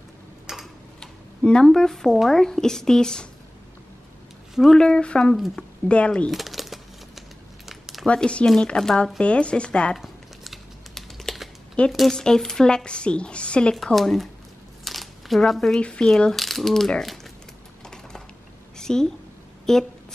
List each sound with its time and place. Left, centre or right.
0.5 s tick-tock: centre
1.4 s speech: centre
4.6 s speech: centre
6.3 s crumpling: centre
8.1 s speech: centre
9.9 s crumpling: centre
11.8 s speech: centre
13.9 s speech: centre
14.9 s a sound: centre
15.8 s speech: centre
17.8 s typing: centre
18.8 s a woman's voice: centre